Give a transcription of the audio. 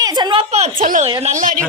ฉันว่าเปิดเฉลยอันนั้นเลยดี